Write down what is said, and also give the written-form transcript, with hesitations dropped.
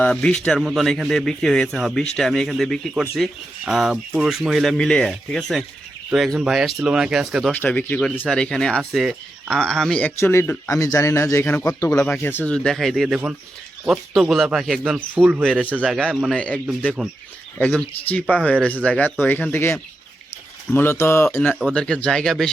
20টার মতন এখান থেকে বিক্রি হয়েছে। হ্যাঁ, 20টা আমি এখান থেকে বিক্রি করছি, পুরুষ মহিলা মিলে, ঠিক আছে। তো একজন ভাই আসছিল, ওনাকে আজকে 10টা বিক্রি করে দিচ্ছে। আর এখানে আছে, আমি অ্যাকচুয়ালি আমি জানি না যে এখানে কতগুলা পাখি আছে, যদি দেখাই দিকে দেখুন কতগুলা পাখি একদম ফুল হয়ে রয়েছে জায়গা, মানে একদম দেখুন একদম চিপা হয়ে রয়েছে জায়গা। তো এখান থেকে মূলত ওদেরকে জায়গা বেশি।